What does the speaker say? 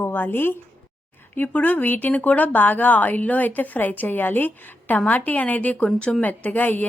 ఇప్పుడు వీటిని కూడా బాగా ఆయిల్లో అయితే ఫ్రై చేయాలి. టమాటీ అనేది కొంచెం మెత్తగా అయ్యే.